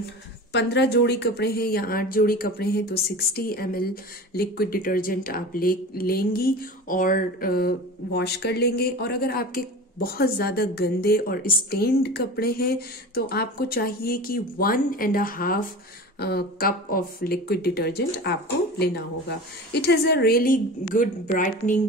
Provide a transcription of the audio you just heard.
15 जोड़ी कपड़े हैं या 8 जोड़ी कपड़े हैं तो 60 ml liquid detergent आप लेंगी और वॉश कर लेंगे। और अगर आपके बहुत ज़्यादा गंदे और स्टेन्ड कपड़े हैं तो आपको चाहिए कि 1.5 cup of liquid detergent आपको लेना होगा। It has a really good brightening।